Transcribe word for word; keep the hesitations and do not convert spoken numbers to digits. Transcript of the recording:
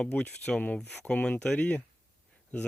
Мабуть, в цьому в коментарі.